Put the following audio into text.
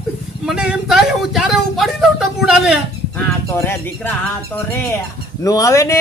મને એમ થાય હું ચારે ઉપાડી દઉં ટપુડાને. હા તો રે દીકરા, હા તો રે, નો આવે ને.